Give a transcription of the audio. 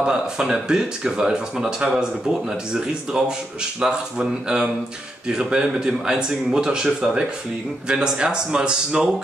Aber von der Bildgewalt, was man da teilweise geboten hat, diese Riesenraumschlacht, wo die Rebellen mit dem einzigen Mutterschiff da wegfliegen, wenn das erste Mal Snoke